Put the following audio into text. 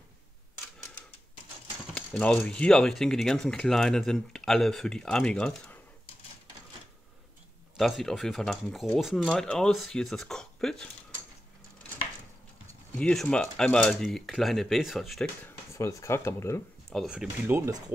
Genauso wie hier, aber ich denke, die ganzen kleinen sind alle für die Armigergs. Das sieht auf jeden Fall nach einem großen Knight aus. Hier ist das Cockpit. Hier ist schon mal einmal die kleine Base versteckt für das Charaktermodell. Also für den Piloten des